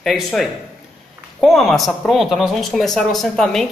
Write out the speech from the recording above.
É isso aí. Com a massa pronta, nós vamos começar o assentamento.